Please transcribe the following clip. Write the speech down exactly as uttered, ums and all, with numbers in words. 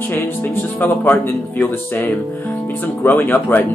Changed, things just fell apart and didn't feel the same. Because I'm growing up right now.